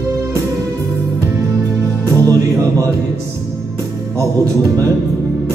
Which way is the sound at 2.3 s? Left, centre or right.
Right.